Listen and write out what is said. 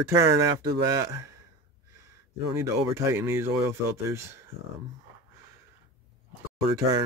Turn after that. You don't need to over tighten these oil filters. Quarter turn.